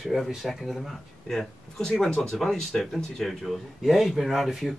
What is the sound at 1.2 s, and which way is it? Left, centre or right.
Speech, centre.